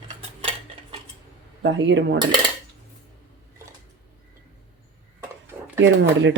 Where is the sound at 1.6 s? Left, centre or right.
Right.